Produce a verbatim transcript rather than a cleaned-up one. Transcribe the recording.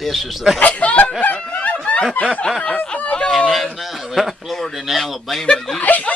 This is the And I know in Florida and Alabama, you.